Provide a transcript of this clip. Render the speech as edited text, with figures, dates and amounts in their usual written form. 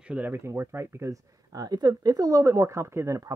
Sure that everything worked right, because it's a little bit more complicated than it probably.